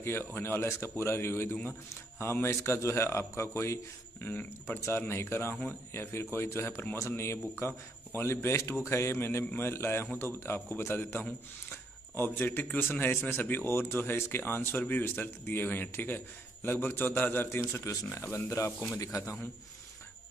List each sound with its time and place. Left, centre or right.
0.0 s a man's voice: left